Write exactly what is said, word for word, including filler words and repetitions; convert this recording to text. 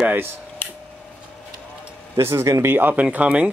Guys, this is gonna be up and coming.